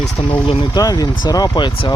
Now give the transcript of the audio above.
Встановлений, да, він царапається.